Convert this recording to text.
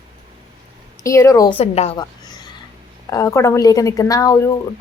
ഈ ഒരു റോസ് ഉണ്ടാവുക. കുടമുല്ലയൊക്കെ നിൽക്കുന്ന ആ ഒരു.